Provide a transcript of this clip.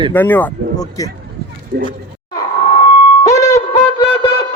धन्यवाद. Okay. Police पाटलाचा.